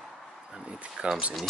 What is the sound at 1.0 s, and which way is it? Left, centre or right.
Speech, right.